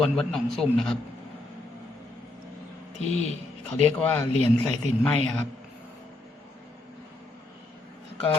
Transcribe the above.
วนวัดหนองสุ่มนะครับ ที่เขาเรียกว่าเหรียญสายสิญจน์ไหมครับ ก็